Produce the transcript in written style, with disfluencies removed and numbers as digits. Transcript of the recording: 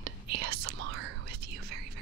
ASMR with you very, very.